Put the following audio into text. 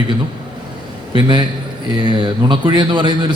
പിന്നെ നുണക്കുഴി എന്ന് പറയുന്ന ഒരു